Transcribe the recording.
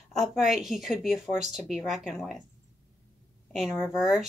Upright, he could be a force to be reckoned with. In reverse,